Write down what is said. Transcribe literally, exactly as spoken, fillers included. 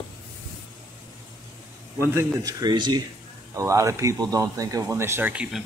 One thing that's crazy, a lot of people don't think of when they start keeping